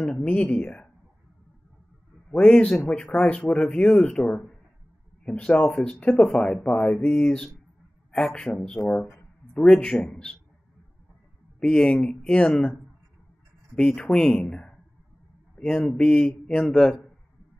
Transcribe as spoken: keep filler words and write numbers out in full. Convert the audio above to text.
Media, ways in which Christ would have used or himself is typified by these actions or bridgings, being in between, in be in the